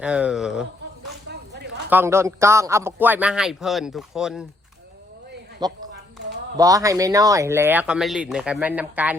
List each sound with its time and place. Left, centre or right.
0.0 s a man's voice: centre
1.3 s zipper: right
1.9 s a man's voice: centre
5.6 s a man's voice: centre